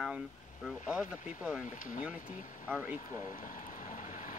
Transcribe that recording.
Where all the people in the community are equal.